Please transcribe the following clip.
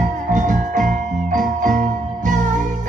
(no speech)